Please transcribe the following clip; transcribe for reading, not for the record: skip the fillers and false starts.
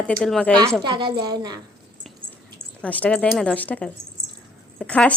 তেঁতুল মাখা এইসব। 5 টাকা দেয় না। 5 টাকা দেয় না, 10 টাকা খাস।